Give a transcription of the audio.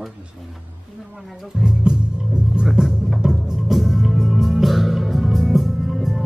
You don't wanna look at it.